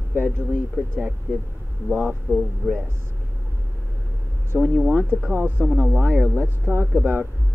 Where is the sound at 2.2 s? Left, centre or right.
Centre.